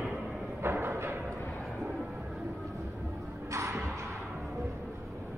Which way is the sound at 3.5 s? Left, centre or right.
Right.